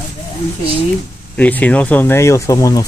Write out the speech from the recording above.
Sí. Y si no son ellos, somos nosotros.